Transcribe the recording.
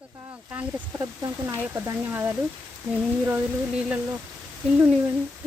కాంగ్రెస్ ప్రభుత్వంకు నా యొక్క ధన్యవాదాలు. మేము ఇన్ని రోజులు నీళ్ళల్లో ఇల్లు.